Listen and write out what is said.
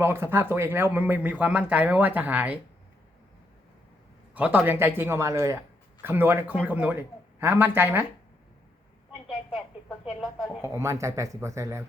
ลองสภาพตัวเองแล้วมันไม่มีความมั่นใจไหมว่าจะหาย ขอตอบอย่างใจจริงออกมาเลยอ่ะคำนวณคุณคำนวณเองฮะมั่นใจไหม มั่นใจ80%แล้วตอนนี้ อ๋อมั่นใจ80%แล้ว